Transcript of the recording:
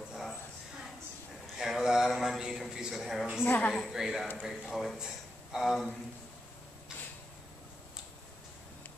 Harold, I don't mind being confused with Harold. He's a great, great, great poet.